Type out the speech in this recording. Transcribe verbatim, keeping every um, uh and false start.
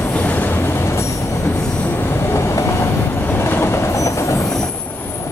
(no speech)